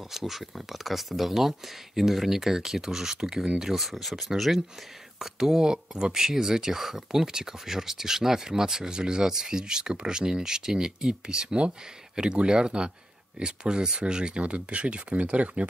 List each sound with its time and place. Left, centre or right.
0.1 s speech: centre
3.7 s speech: centre
5.2 s speech: centre
5.6 s speech: right
14.4 s speech: right